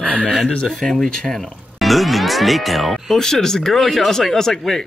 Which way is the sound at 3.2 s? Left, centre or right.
Centre.